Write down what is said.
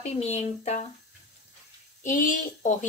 Pimienta y